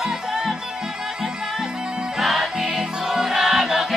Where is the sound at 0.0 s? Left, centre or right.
Centre.